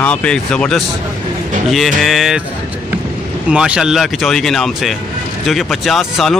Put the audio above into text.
यहाँ पे एक ज़बरदस्त ये है माशाअल्लाह कचौरी के नाम से, जो कि 50 सालों।